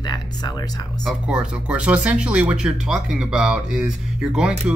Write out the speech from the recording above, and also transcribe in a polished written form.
That seller's house. Of course, of course. So essentially what you're talking about is you're going to